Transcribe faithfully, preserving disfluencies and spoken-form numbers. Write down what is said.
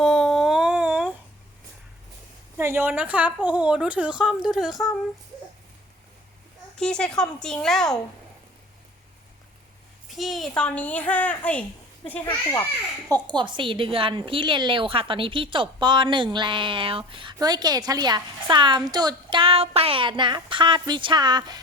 อย่าโยนนะครับ โอ้โห ดูถือคอม ดูถือคอม พี่ใช้คอมจริงแล้ว พี่ตอนนี้ห้าเอ้ย ไม่ใช่ห้าขวบหกขวบสี่เดือน พี่เรียนเร็วค่ะ ตอนนี้พี่จบปหนึ่งแล้ว ด้วยเกรดเฉลี่ย สามจุดเก้าแปด นะพลาดวิชา